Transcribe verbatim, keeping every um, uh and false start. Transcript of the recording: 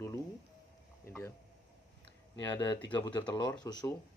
Dulu. Ini dia. Ini ada tiga butir telur, susu.